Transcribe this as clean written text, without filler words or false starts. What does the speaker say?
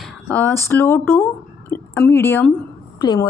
Slow to medium फ्लेमवर.